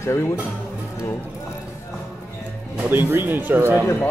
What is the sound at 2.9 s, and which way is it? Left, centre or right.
Speech, right.